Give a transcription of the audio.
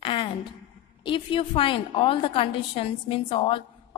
And if you find all the conditions, means all